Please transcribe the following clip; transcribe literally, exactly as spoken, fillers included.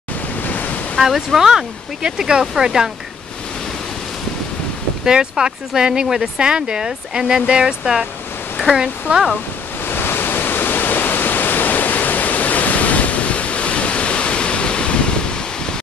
I was wrong. We get to go for a dunk. There's Fox's Landing where the sand is, and then there's the current flow.